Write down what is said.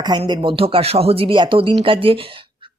রাখাইনদের মধ্যকার সহজীবী এতদিনকার যে।